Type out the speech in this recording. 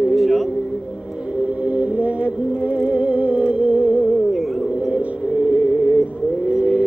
Michelle? That never lets me free.